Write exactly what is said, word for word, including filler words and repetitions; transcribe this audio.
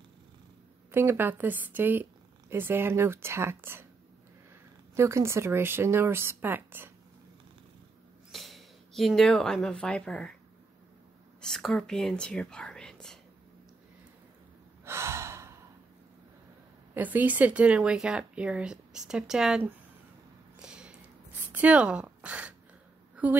Thing about this state is they have no tact, no consideration, no respect. You know I'm a viper. Scorpion to your apartment. At least it didn't wake up your stepdad. Still, who